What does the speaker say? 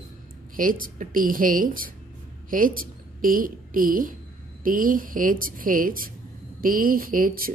H T H, H T T, T H H, T H.